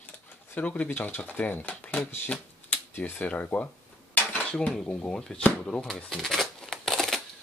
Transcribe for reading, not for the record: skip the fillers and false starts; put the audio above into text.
세로 그립이 장착된 flagship DSLR과 70200을 배치해 보도록 하겠습니다.